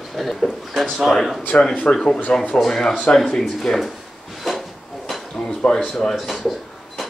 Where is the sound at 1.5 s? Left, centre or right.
Left.